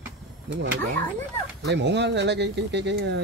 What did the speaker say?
Đúng rồi, bỏ. Lấy muỗng á, lấy cái.